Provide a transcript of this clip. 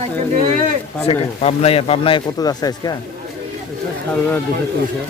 পাবনায়। পাবনায় কত যাচ্ছে আজকে? 7200 300।